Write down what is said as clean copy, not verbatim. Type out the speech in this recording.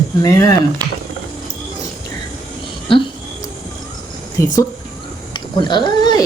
เนี่ย ที่สุด ทุกคนเอ้ย